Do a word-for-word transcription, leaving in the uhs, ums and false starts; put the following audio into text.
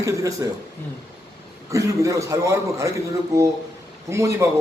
드렸어요. 음. 그림 그대로 사용하는 거 가르쳐 드렸고 부모님하고.